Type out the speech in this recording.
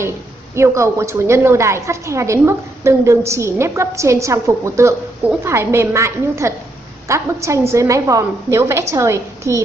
Yêu cầu của chủ nhân lâu đài khắt khe đến mức từng đường chỉ nếp gấp trên trang phục của tượng cũng phải mềm mại như thật. Các bức tranh dưới mái vòm nếu vẽ trời thì.